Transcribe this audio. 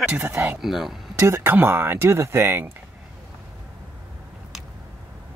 Do the thing. No. Come on, do the thing.